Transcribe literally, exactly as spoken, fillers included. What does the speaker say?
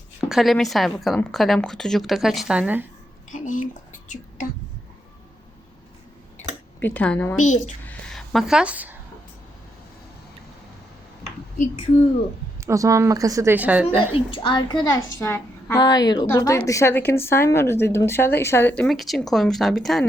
Kalemi say bakalım. Kalem kutucukta kaç tane? Kalem kutucukta. Bir tane var. Bir. Makas? İki. O zaman makası da işaretle. Aslında üç arkadaşlar. Bu da Hayır, burada var. Dışarıdakini saymıyoruz dedim. Dışarıda işaretlemek için koymuşlar bir tane.